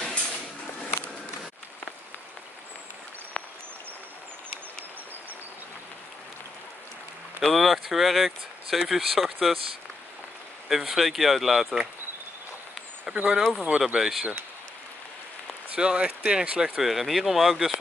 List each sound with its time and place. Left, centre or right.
3.4 s a sound: left
7.4 s speech: centre
10.7 s speech: centre
13.0 s speech: centre
13.3 s speech: centre
13.7 s speech: centre
15.7 s speech: centre
16.8 s speech: centre